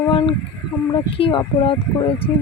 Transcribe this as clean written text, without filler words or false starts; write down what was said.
ভগবান, আমরা কী অপরাধ করেছি?